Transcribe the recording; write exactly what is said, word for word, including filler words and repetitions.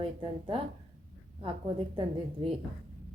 ಹೋಯ್ತಂತ ಹಾಕೋದಕ್ಕೆ ತಂದಿದ್ವಿ.